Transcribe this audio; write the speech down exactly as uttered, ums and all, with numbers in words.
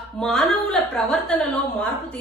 మానవుల ప్రవర్తనలో మార్పు.